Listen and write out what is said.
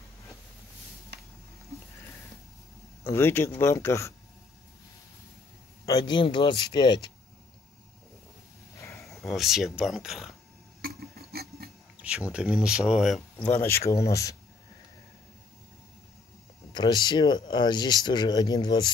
В этих банках 1,25 во всех банках. Почему-то минусовая баночка у нас просела, а здесь тоже 1,25.